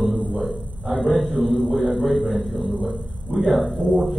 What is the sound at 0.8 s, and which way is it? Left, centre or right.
A man's voice, centre.